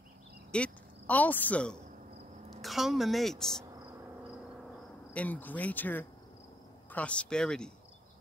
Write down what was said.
It also culminates in greater prosperity.